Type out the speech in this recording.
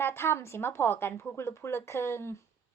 ธรรมสิมาพ้อกันผู้ละเคิ่ง